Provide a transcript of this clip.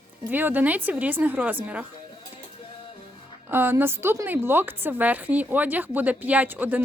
Дві одиниці в різних розмірах. Наступний блок — це верхній одяг, буде 5 одиниць.